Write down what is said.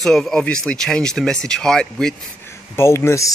So I've obviously changed the message height, width, boldness.